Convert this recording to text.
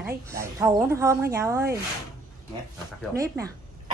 Thấy thù nó thơm cả nhà ơi. Nếp nè.